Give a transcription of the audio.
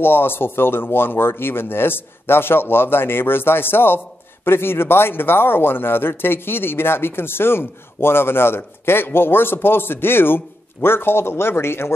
Law is fulfilled in one word, even this, thou shalt love thy neighbor as thyself. But if ye bite and devour one another, take heed that ye be not be consumed one of another. Okay, what we're supposed to do, we're called to liberty, and we're